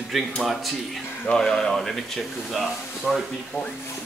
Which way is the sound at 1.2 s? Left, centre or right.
Centre.